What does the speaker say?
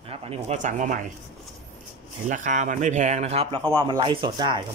นะครับอันนี้ผมก็สั่งมาใหม่ เห็นราคามันไม่แพงนะครับ แล้วก็ว่ามันไลฟ์สดได้